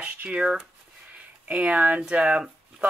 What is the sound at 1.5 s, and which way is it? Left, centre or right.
Speech, right.